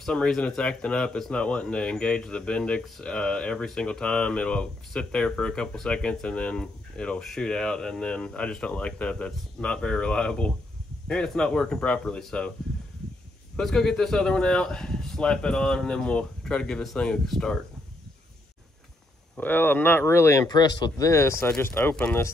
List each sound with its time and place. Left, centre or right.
0.0 s speech: centre
13.6 s speech: centre
19.3 s speech: centre